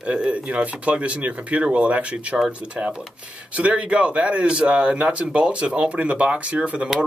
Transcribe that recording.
You know, if you plug this into your computer, will it actually charge the tablet? So there you go. That is nuts and bolts of opening the box here for the